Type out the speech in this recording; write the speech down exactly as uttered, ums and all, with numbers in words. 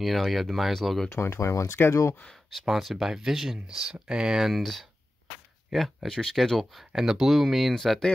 You know, you have the Myers logo twenty twenty-one schedule, sponsored by Visions. And yeah, that's your schedule. And the blue means that they